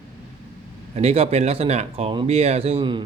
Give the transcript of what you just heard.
อันนี้ก็เป็นลักษณะของเบี้ยซึ่ง